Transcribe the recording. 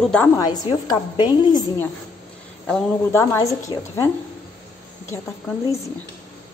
Grudar mais, viu? Ficar bem lisinha. Ela não grudar mais aqui, ó, tá vendo? Aqui já tá ficando lisinha.